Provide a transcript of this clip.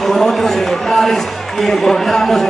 Con otros ejemplares que encontramos.